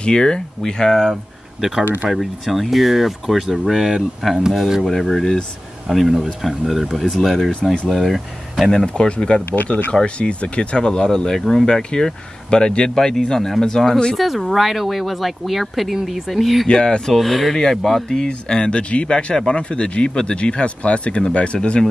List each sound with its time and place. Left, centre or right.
0.0 s speech: centre
1.1 s speech: centre
8.9 s speech: left
10.9 s speech: centre
12.9 s speech: centre
14.1 s speech: centre
16.6 s speech: left
17.1 s speech: centre; by 21.8 s left